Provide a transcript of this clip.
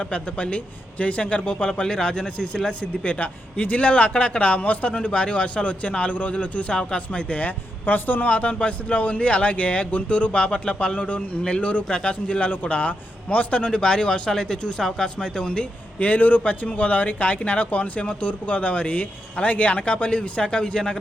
పెద్దపల్లి, జయశంకర్ భూపాలపల్లి, రాజన్న సిరిసిల్ల, సిద్దిపేట ఈ జిల్లాల్లో అక్కడక్కడ మోస్తరు నుండి భారీ వర్షాలు వచ్చే 4 రోజుల్లో చూసే అవకాశం అయితే ప్రస్తుతం వాతావరణ పరిస్థితిలో ఉంది. అలాగే గుంటూరు, బాపట్ల, పల్నాడు, నెల్లూరు, ప్రకాశం జిల్లాలో కూడా మోస్తరు నుండి భారీ వర్షాలు అయితే చూసే అవకాశం అయితే ఉంది. ఏలూరు, పశ్చిమ గోదావరి, కాకినాడ, కోనసీమ, తూర్పు గోదావరి, అలాగే అనకాపల్లి, విశాఖ, విజయనగరం.